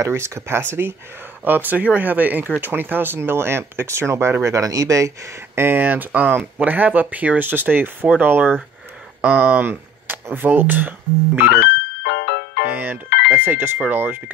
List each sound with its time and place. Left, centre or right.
0.0 s speech: right
12.6 s a sound: right
13.7 s speech: right